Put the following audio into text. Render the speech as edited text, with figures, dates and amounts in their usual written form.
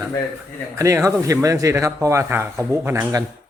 อันนี้เขาต้องถิ่มไว้จังซี่นะครับ เพราะว่าถ้าเขาบุผนังกัน